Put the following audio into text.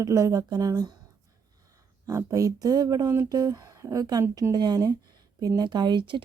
ഉള്ളൊരു കക്കനാണ്. അപ്പോൾ ഇത് ഇവിടെ വന്നിട്ട് കണ്ടിട്ടുണ്ട് ഞാൻ. പിന്നെ കഴിച്ചിട്ട്.